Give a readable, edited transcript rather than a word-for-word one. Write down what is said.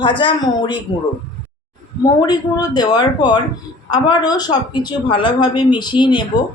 ভাজা মৌরি গুঁড়ো। মৌরি গুঁড়ো দেওয়ার পর আবারও সব কিছু ভালোভাবে মিশিয়ে নেব।